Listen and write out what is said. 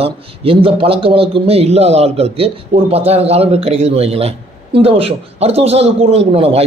எந்த பழக்க வழக்கமே இல்லாத ஆட்களுக்கு ஒரு 10,000 காலண்டர் கிடைக்குதுன்னு வைங்களேன் இந்த வருஷம். அடுத்த வருஷம் அது கூடுறதுக்கு உண்டான வாய்ப்பு.